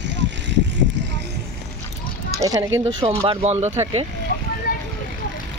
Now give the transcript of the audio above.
এখানে কিন্তু সোমবার বন্ধ থাকে।